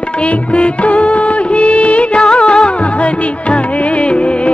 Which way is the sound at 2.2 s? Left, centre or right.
Left.